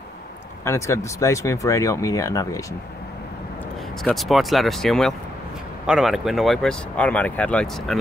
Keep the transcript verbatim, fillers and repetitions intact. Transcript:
And it's got a display screen for radio, media and navigation. It's got sports leather steering wheel, automatic window wipers, automatic headlights and